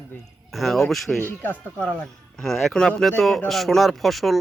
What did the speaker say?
হ্যাঁ, অবশ্যই। কৃষি কাজ তো করা লাগবে। হ্যাঁ, এখন আপনি তো সোনার ফসল।